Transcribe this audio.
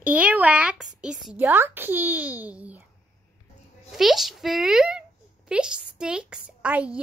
Earwax is yucky. Fish food, fish sticks are